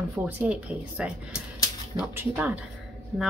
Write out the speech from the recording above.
48p, so not too bad. Now